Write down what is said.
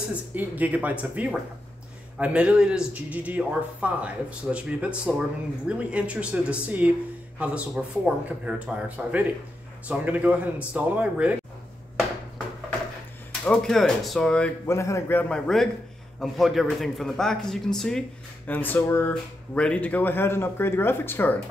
This is 8 gigabytes of VRAM. Admittedly, it is GDDR5, so that should be a bit slower. I'm really interested to see how this will perform compared to my RX 580. So I'm gonna go ahead and install my rig. Okay, so I went ahead and grabbed my rig, unplugged everything from the back, as you can see, and so we're ready to go ahead and upgrade the graphics card.